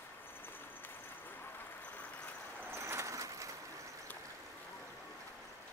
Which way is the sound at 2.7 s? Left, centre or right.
Right.